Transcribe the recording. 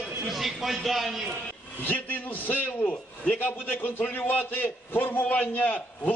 Усіх майданів в єдину силу, яка буде контролювати формування.